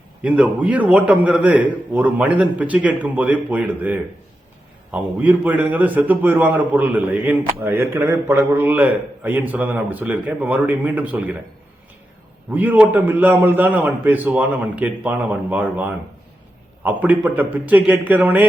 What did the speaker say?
இந்த உயிர் ஓட்டம்ங்கிறது ஒரு மனிதன் பிச்சை கேட்கும் போதே போயிடுது. அவன் உயிர் போயிடுதுங்கிறது செத்து போயிடுவாங்கிற பொருள் இல்லை. ஏற்கனவே பல பொருள்ல ஐயன் சொன்னதை நான் அப்படி சொல்லியிருக்கேன். இப்ப மறுபடியும் மீண்டும் சொல்கிறேன். உயிர் ஓட்டம் இல்லாமல் தான் அவன் பேசுவான், அவன் கேட்பான், அவன் வாழ்வான். அப்படிப்பட்ட பிச்சை கேட்கிறவனே.